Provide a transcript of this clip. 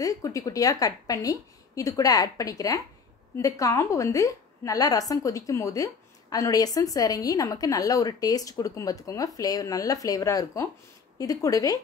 குட்டி குட்டியாக கட் பண்ணி இது கூட ஆட் பண்ணிக்கிறேன். இந்த காம்பு வந்து நல்லா ரசம் கொதிக்கும் போது அதனுடைய எசன்ஸ் இறங்கி நமக்கு நல்ல ஒரு டேஸ்ட் கொடுக்கும் பார்த்துக்கோங்க. நல்ல ஃப்ளேவராக இருக்கும். இது கூடவே